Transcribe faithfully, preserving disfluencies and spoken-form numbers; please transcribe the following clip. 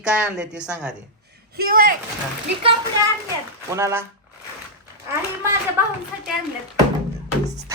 काय आणले ते सांगा ते. ही वय, मी कपडे आणल्यात. कोणाला? आणि माझ्या भाऊंसाठी आणल्यात.